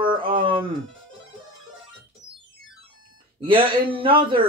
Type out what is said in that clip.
Yet another